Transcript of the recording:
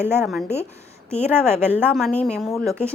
బయలుదేరామండి. తీరా వెళ్దామని మేము లొకేషన్.